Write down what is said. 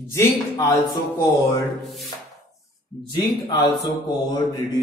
Zinc also called